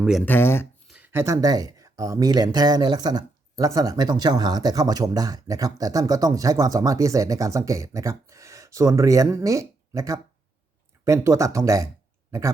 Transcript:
เหรียญแท้ให้ท่านได้มีเหรียญแท้ในลักษณะไม่ต้องเช่าหาแต่เข้ามาชมได้นะครับ แต่ท่านก็ต้องใช้ความสามารถพิเศษในการสังเกตนะครับ ส่วนเหรียญนี้นะครับ เป็นตัวตัดทองแดงนะครับ